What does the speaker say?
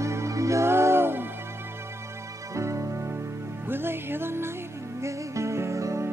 No. Will I hear the nightingale?